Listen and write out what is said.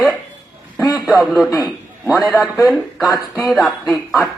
PWD। মনে রাখবেন, কাজটি রাত্রি 8।